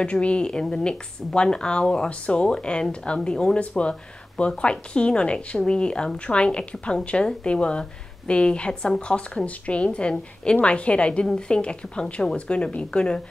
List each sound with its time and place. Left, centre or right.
0.0 s a woman's voice: centre